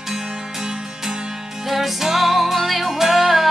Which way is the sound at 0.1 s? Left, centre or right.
Centre.